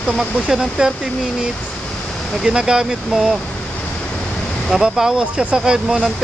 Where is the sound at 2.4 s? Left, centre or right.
Centre.